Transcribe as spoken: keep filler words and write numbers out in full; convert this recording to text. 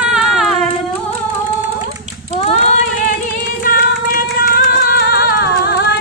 অ এৰি যাওঁ।